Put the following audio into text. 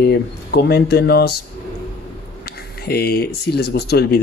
Coméntenos si les gustó el video.